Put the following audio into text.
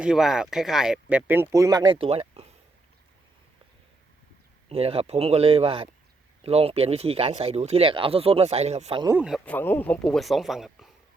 ที่ว่าคล้ายๆแบบเป็นปุ๋ยหมักในตัวน่ะ นี่นะครับ ผมก็เลยว่า ลองเปลี่ยนวิธีการใส่ดูที่แรกเอาสดๆมาใส่เลยครับฝั่งนู้นครับฝั่งนู้นผมปลูกไว้สองฝั่งครับ